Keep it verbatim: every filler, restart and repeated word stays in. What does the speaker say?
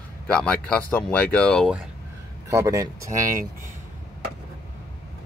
Got my custom Lego Covenant tank.